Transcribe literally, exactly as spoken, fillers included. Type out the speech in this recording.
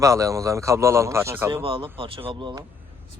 Bağlayalım o zaman. Bir kablo alalım, parça Tamam, şasiye kablo. bağla, parça kablo alalım.